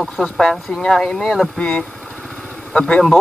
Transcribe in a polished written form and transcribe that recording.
Suspensinya ini lebih empuk.